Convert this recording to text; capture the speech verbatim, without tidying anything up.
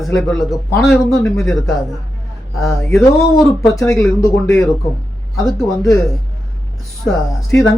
சில பேர்களுக்கு பணம் இருந்தும் நிம்மதி இருக்காது. ஆஹ் ஏதோ ஒரு பிரச்சனைகள் இருந்து கொண்டே இருக்கும். அதுக்கு வந்து ஸ்ரீரங்க.